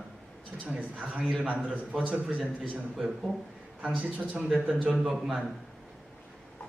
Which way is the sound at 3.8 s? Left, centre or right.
Right.